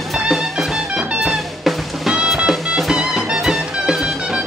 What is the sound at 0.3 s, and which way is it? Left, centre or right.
Music, centre.